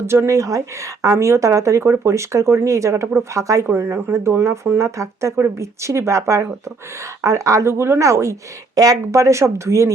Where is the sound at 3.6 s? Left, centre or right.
Right.